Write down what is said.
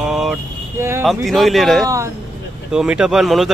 और हम तीनों ही ले रहे हैं। तो मीठा पान मनोज।